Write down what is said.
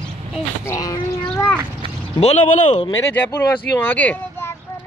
बोलो बोलो मेरे जयपुर वासियों आगे।